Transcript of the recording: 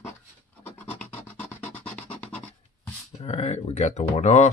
All right, we got the one off.